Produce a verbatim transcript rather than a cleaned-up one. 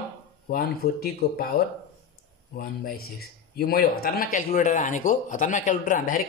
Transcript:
One फोर्टीको power one by six. यो मैले हतारमा calculator हानेको, हतारमा calculator हान्दाखेरि।